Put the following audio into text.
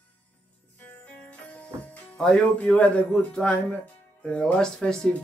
I hope you had a good time last festive.